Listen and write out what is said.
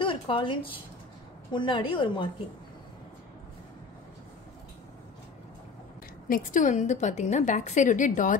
ஒரு 1/4 இன்ச் முன்னாடி ஒரு மார்க்கிங். நெக்ஸ்ட்டு வந்து பார்த்திங்கன்னா பேக் சைடுடைய டாட்.